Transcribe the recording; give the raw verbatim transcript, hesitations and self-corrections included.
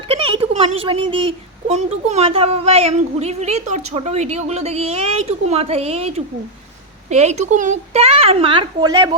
কেন এইটুকু মানুষ বানিয়ে দিই, কোনটুকু মাথা বাবাই। আমি ঘুরি ফিরি তোর ছোট ভিডিওগুলো দেখি, এইটুকু মাথা, এইটুকু এইটুকু মুখটা, আর মার কোলে।